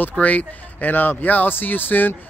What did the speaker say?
Great. And yeah, I'll see you soon.